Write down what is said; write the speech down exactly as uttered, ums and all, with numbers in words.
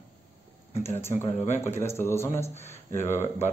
Interacción con el bebé en cualquiera de estas dos zonas, el bebé va a